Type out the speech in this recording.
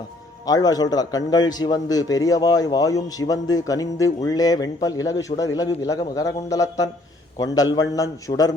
ஆழ்வார் சொல்றார், கண்கள் சிவந்து பெரியவாய் வாயும் சிவந்து கனிந்து உள்ளே வெண்பல் இலகு சுடர் இலகு விலக மகர குண்டலத்தன் கொண்டல் வண்ணன் சுடர்.